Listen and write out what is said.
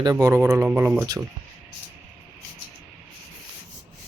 বড় বড় লম্বা লম্বা চুল।